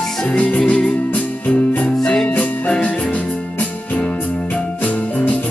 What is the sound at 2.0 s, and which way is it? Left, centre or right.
Music, left.